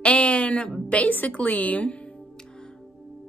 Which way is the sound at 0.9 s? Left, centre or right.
Left.